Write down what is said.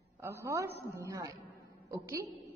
A horse behind. Okay.